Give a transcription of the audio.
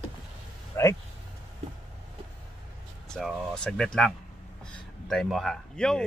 Right? So, saglit lang. Antay mo ha. Yo!